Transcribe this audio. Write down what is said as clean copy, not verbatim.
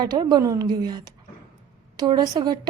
Batter बनवून घेऊयात. थोडंसं घट्ट.